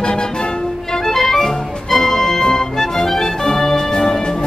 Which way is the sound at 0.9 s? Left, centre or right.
Centre.